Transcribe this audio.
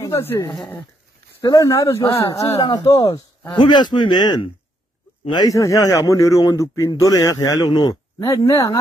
چلو نا بیاس گوسے، چی رنگ توس۔ کھو بیاس پوی مین۔ ن٘ئی سہ ہیاق یقمو نیورو اونگین دُوکپِن، دو لہ ینگ خیال یوق نو۔ مید، مید، ن٘ا۔